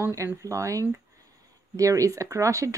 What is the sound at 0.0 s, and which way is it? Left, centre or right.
Speech, right.